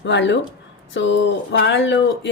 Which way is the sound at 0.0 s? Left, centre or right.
Left.